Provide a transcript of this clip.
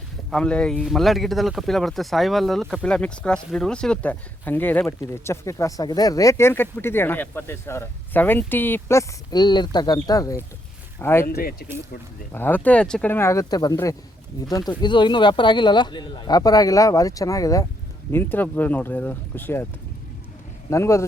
ಆಮೇಲೆ ಈ ಮಲ್ನಾಡ್ ಗಿಡ್ಡದಲ್ಲೂ ಕಪಿಲ ಬರುತ್ತೆ, ಸಾಯಿವಾಲಲ್ಲೂ ಕಪಿಲ ಮಿಕ್ಸ್ ಕ್ರಾಸ್ ಬ್ರೀಡ್ಗಳು ಸಿಗುತ್ತೆ. ಹಾಗೆ ಇದೆ. ಬಟ್ ಇದು HFಗೆ ಕ್ರಾಸ್ ಆಗಿದೆ. ರೇಟ್ ಏನು ಕಟ್ಬಿಟ್ಟಿದೆಯಾ ಅಣ್ಣ? 75,000. 70+ ಇಲ್ಲಿರ್ತಕ್ಕಂಥ ರೇಟ್. ಆಯ್ತು. ಅಂದ್ರೆ ಹೆಚ್ಚು ಕಮ್ಮಿ ಕೊಡ್ತಿದೆ. ಭಾರತ ಹೆಚ್ಚು ಕಡಿಮೆ ಆಗುತ್ತೆ, ಬನ್ನಿರಿ. ಇದಂತೂ ಇದು ಇನ್ನೂ ವ್ಯಾಪಾರ ಆಗಿಲ್ಲಲ್ಲ? ವ್ಯಾಪಾರ ಆಗಿಲ್ಲ. ಭಾರಿ ಚೆನ್ನಾಗಿದೆ. ನಿಂತಿರೋ ನೋಡ್ರಿ, ಅದು ಖುಷಿ ಆಯ್ತು ನನಗೂ ಅದ್ರ.